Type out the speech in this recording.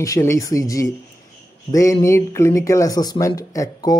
Initial ECG. They need clinical assessment, echo.